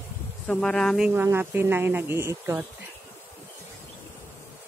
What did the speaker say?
So maraming mga Pinay nag-iikot.